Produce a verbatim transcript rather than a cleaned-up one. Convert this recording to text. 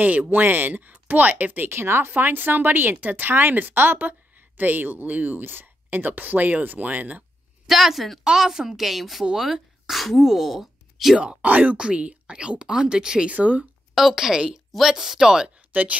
They win. But if they cannot find somebody and the time is up, they lose. And the players win. That's an awesome game, Four. Cool. Yeah, I agree. I hope I'm the chaser. Okay, let's start. The